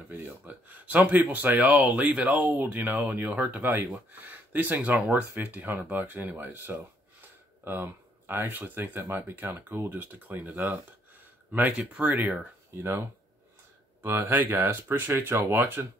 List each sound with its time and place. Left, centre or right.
0.1 s speech: right
11.7 s speech: centre
12.1 s speech: right
12.7 s speech: right